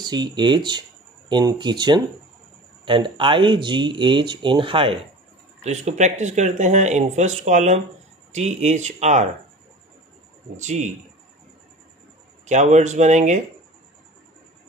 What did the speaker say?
CH in kitchen and IGH in high. तो इसको practice करते हैं। In first column THR G, क्या वर्ड्स बनेंगे?